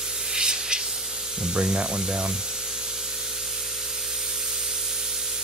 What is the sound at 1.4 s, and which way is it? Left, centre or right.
Speech, centre.